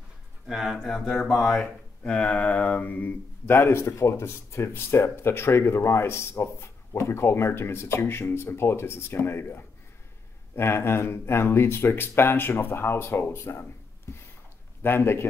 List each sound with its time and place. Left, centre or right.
0.5 s speech: centre
2.0 s speech: centre; by 13.7 s left
14.1 s a sound: left
14.8 s speech: left